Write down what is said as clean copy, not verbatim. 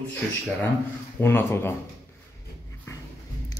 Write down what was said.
Счетчик lar ham o'rnatilgan.